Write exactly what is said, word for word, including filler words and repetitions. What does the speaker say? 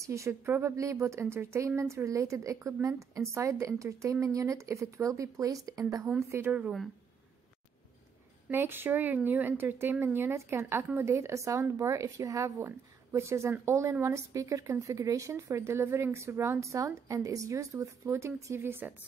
You should probably put entertainment-related equipment inside the entertainment unit if it will be placed in the home theater room. Make sure your new entertainment unit can accommodate a sound bar if you have one, which is an all-in-one speaker configuration for delivering surround sound and is used with floating T V sets.